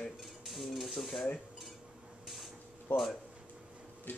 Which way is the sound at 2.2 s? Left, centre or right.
Centre.